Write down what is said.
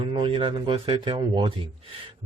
반응론이라는 것에 대한 wording,